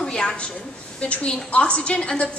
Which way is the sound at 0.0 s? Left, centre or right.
Centre.